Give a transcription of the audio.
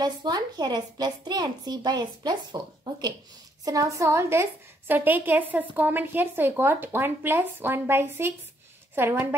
Plus 1, here s plus 3 and c by s plus 4. Okay. So now solve this. So take s as common here. So you got 1 plus 1 by 6, sorry, 1 by